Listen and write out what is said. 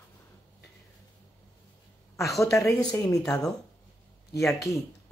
A J. Reyes he imitado y aquí.